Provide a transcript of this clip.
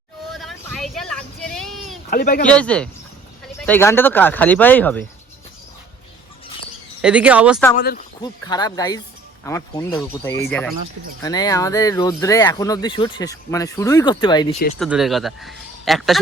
রোদ, আমার পায়ে যা লাগছে রে। খালি পাই। কি হয়েছে? তাই গানটা তো খালি পায়েই হবে। এদিকে অবস্থা আমাদের খুব খারাপ গাইজ। আমার ফোন দেখো কোথায়, এই জায়গায়। মানে আমাদের রোদ্রে এখন অবধি শুট শেষ, মানে শুরুই করতে পারিনি, শেষ তো দূরের কথা। একটা।